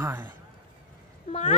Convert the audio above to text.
है।